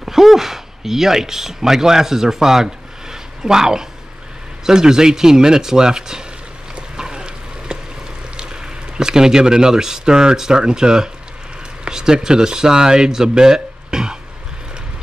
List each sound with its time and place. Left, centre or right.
0.0 s speech: centre
6.7 s a sound: centre
8.4 s speech: centre